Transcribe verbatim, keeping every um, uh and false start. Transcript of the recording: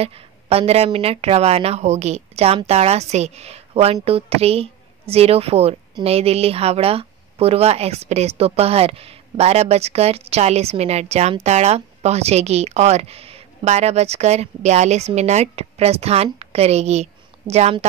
पंद्रह मिनट रवाना होगी। जामताड़ा से one two three zero four New Delhi Howrah Purva express दोपहर बारह बजकर चालीस मिनट जामताड़ा पहुंचेगी और बारह बजकर बयालीस मिनट प्रस्थान करेगी। जामताड़ा।